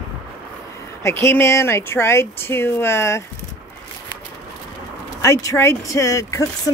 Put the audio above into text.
I came in, I tried to cook some